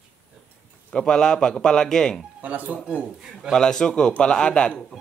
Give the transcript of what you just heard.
Kepala apa? Kepala geng. Kepala suku. Kepala suku, kepala adat.